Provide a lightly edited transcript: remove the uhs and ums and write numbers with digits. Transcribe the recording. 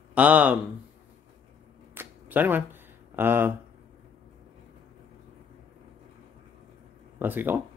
So anyway, let's get going.